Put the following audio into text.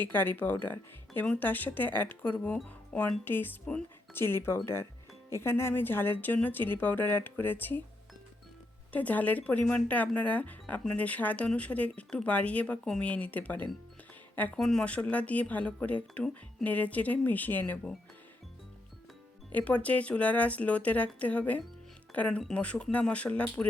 কারি powder এবং তার সাথে অ্যাড করব 1 teaspoon chilli powder. এখানে আমি ঝালের জন্য chilli powder add করেছি। তাই ঝালের পরিমাণটা আপনারা আপনাদের স্বাদ অনুসারে একটু বাড়িয়ে বা কমিয়ে নিতে পারেন। এখন মশলা দিয়ে ভালো করে একটু নেড়ে চেড়ে মিশিয়ে নেব। এ পর্যায়ে চুলার আঁচ লোতে রাখতে হবে, কারণ শুকনা মশলা পুড়ে।